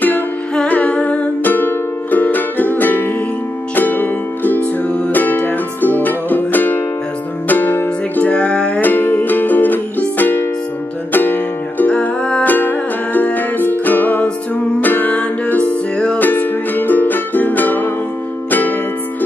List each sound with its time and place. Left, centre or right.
0.7 s music: left
8.3 s music: centre
8.8 s music: left